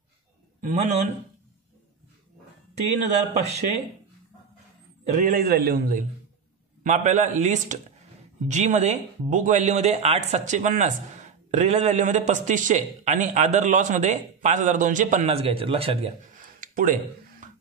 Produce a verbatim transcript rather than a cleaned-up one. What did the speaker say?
म्हणून तीन हजार पाचशे रिअलाइज व्हॅल्यू होऊन जाईल. मग आपल्याला लिस्ट जीमध्ये बुक व्हॅल्यूमध्ये आठ सातशे पन्नास, रिअलाइज व्हॅल्यूमध्ये पस्तीसशे आणि अदर लॉसमध्ये पाच हजार दोनशे पन्नास घ्यायचे, लक्षात घ्या. पुढे.